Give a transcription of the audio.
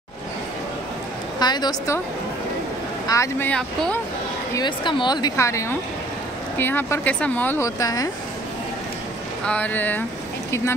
हाय दोस्तों, आज मैं आपको यूएस का मॉल दिखा रही हूँ कि यहाँ पर कैसा मॉल होता है और कितना।